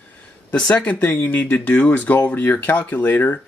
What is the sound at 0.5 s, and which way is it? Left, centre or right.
Speech, centre.